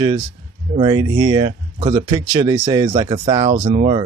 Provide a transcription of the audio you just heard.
Right here, because a picture, they say, is like 1,000 words.